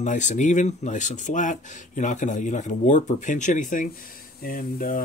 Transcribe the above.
Nice and even, nice and flat. You're not gonna warp or pinch anything. And